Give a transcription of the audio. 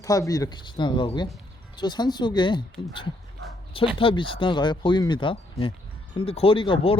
탑이 이렇게 지나가고요. 저 산속에 철탑이 지나가요. 보입니다. 예. 근데 거리가 멀어.